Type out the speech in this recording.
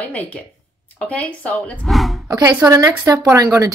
I make it. Okay, so let's go. Okay, so the next step, what I'm going to